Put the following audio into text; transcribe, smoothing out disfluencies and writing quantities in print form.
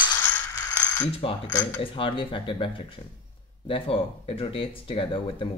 Each particle is hardly affected by friction. Therefore, it rotates together with the movement.